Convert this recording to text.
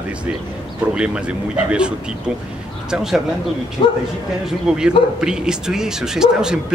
De problemas de muy diverso tipo. Estamos hablando de 87 años de un gobierno del PRI, esto es, o sea, estamos en